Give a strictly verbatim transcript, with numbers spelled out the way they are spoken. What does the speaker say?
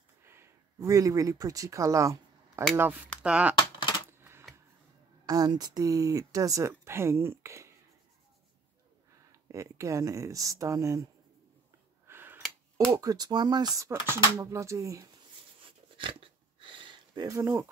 Really, really pretty colour. I love that. And the desert pink, it again is stunning. Awkward. Why am I swatching on my bloody... Bit of an awkward.